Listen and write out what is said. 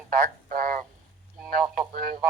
Tak, inne osoby.